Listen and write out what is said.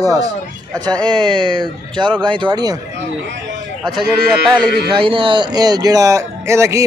अच्छा, ये चारों गाई थोड़ियाँ। अच्छा, जी पहली भी खाई ने, ये जड़ा एह्दा की?